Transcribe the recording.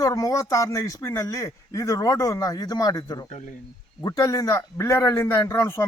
36ನೇ ಇಸ್ವಿನಲ್ಲಿ ಇದು ರೋಡು ಇದು ಮಾಡಿದ್ರು. ಗುಟ್ಟಲ್ಲಿಂದ ಬಿಲ್ಲೇರಳ್ಳಿಯಿಂದ ವೆಂಕಟರಮಣ ಸ್ವಾಮಿ.